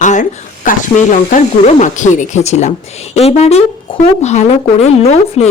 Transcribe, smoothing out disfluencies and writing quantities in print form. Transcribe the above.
আর কাশ্মীরি লঙ্কার গুঁড়ো মাখিয়ে রেখেছিলাম। এবারে খুব ভালো করে লো ফ্লেম।